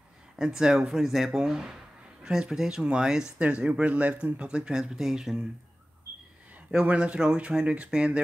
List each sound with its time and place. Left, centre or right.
0.4 s speech: centre
3.3 s speech: centre
6.7 s speech: centre